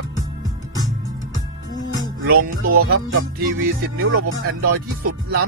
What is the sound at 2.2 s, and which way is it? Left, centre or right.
Music, right.